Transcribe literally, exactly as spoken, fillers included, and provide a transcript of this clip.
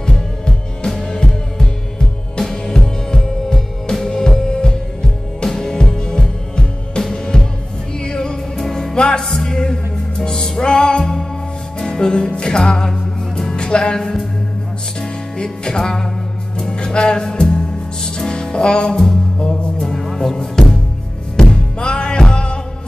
Feel my skin is rough, but it can't be cleansed. It can't be cleansed. Oh, oh, oh. My arms.